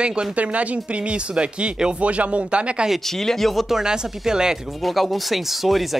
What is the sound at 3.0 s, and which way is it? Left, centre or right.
Speech, centre.